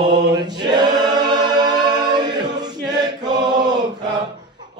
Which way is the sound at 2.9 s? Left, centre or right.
Centre.